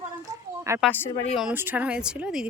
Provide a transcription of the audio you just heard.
আর পাশের বাড়ি অনুষ্ঠান হয়েছিল, দিদি।